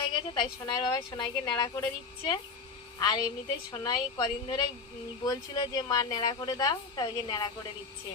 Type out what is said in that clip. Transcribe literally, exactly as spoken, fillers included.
হয়ে গেছে, তাই সোনাইয়ের বাবা সোনাইকে ন্যাড়া করে দিচ্ছে। আর এমনিতেই সোনাই কদিন ধরে বলছিল যে মা ন্যাড়া করে দাও, তাই ওই যে ন্যাড়া করে দিচ্ছে।